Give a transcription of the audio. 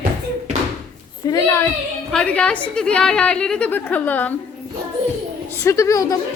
Serenay, hadi gel şimdi diğer yerlere de bakalım. Şurada bir oda.